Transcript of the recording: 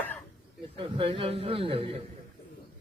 याचा परिणाम दोन झाले.